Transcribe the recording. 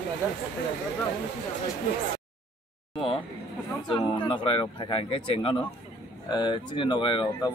Chwng nograi rok phaikha hingke chengano chini nograi rok.